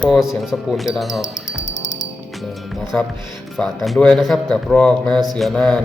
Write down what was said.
เพราะว่าเสียง spool จะดังออก นะครับ ฝากกันด้วยนะครับกับรอกนะเสียหน้า